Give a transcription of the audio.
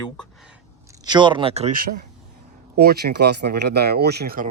Люк. Чорна крыша. Очень классно виглядає, очень хорошо.